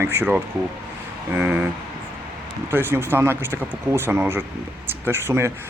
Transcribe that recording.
W środku. To jest nieustanna jakaś taka pokusa, no, że też w sumie.